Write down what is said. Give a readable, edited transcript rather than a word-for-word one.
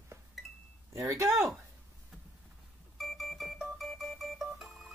There we go.